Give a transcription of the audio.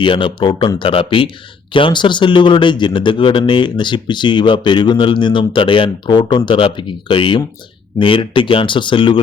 Proton therapy. Cancer സെല്ലുകളുടെ ജനിതക ഘടനയെ നശിപ്പിച്ച് ഇവ പെരുകുന്നതിൽ നിന്നും തടയാൻ പ്രോട്ടോൺ തെറാപ്പിക്ക് കഴിയും. നേരിട്ട് ക്യാൻസർ സെല്ലുകൾ.